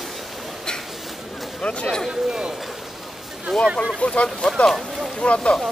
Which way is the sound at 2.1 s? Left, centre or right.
Right.